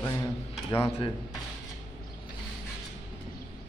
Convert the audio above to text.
रहे हैं जहाँ से।